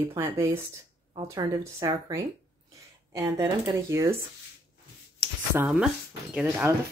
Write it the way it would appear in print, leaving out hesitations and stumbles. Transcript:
Plant-based alternative to sour cream. And then I'm going to use some, let me get it out of the